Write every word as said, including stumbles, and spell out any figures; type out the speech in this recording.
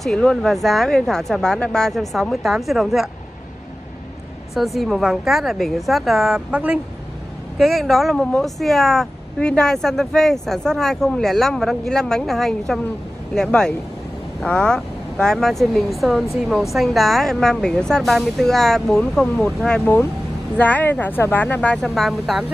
Chị luôn và giá bên Thảo chào bán là ba trăm sáu mươi tám triệu đồng thôi ạ. Sơn xi màu vàng cát là biển kiểm soát uh, Bắc Ninh. Kế cạnh đó là một mẫu xe Hyundai Santa Fe sản xuất hai không không năm và đăng ký lăn bánh là hai nghìn không trăm lẻ bảy. Đó. Và em mang trên mình sơn xi màu xanh đá, em mang biển kiểm soát ba mươi tư A bốn không một hai bốn. Giá em Thảo chào bán là ba trăm ba mươi tám triệu.